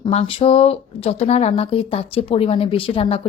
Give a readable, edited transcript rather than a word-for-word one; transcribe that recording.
মাংস যত না রান্না করি তার চেয়ে পরিমাণে বেশি রান্না করি।